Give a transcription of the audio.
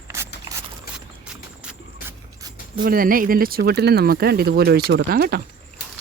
അതുപോലെ തന്നെ ഇതിന്റെ ചുവട്ടിലും നമുക്ക് ഇതുപോലെ ഒഴിച്ചു കൊടുക്കാം കേട്ടോ.